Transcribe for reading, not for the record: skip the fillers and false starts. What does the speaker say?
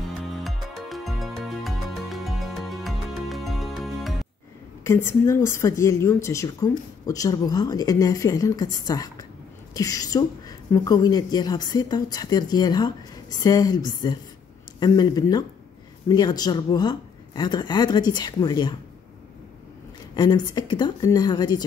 كنتمنى الوصفة ديال اليوم تعجبكم وتجربوها لأنها فعلا كتستحق. كيف شفتوا المكونات ديالها بسيطة والتحضير ديالها ساهل بزاف. اما البنه ملي غتجربوها عاد غادي تحكموا عليها. أنا متأكدة انها غادي.